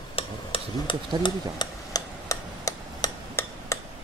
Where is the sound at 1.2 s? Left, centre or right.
Centre.